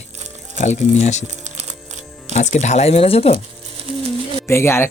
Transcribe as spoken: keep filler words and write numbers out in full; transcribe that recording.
কালকে নিয়ে আসি। আজকে ঢালাই মেরেছে তো ব্যাগে আরেক।